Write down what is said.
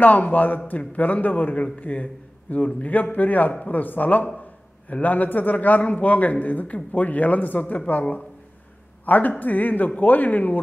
2ஆம் பாதத்தில் பிறந்தவர்களுக்கு இது ஒரு மிகப்பெரிய அற்புத ஸ்தலம். எல்லா நட்சத்திரக்காரனும் போங்க, இந்த இதுக்கு போய் இழந்து சொத்தை பெறலாம். அடுத்து இந்த கோயிலின்